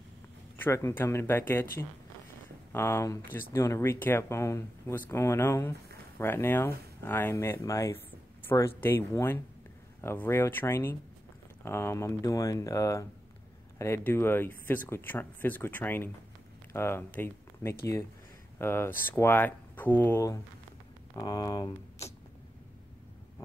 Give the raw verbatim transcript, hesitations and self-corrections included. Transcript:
Trucking coming back at you. Um, just doing a recap on what's going on right now. I'm at my first day one of rail training. Um, I'm doing, uh, I do a physical tra- physical training. Uh, they make you uh, squat, pull, um,